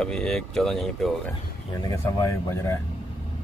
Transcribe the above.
अभी 1:14 यहीं पे हो गए, यानी कि 1:15 बज रहा है।